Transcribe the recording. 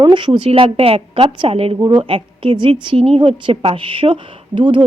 সুজি লাগবে 1 কাপ, চালের গুঁড়ো 1 কেজি, চিনি হচ্ছে 500, দুধ।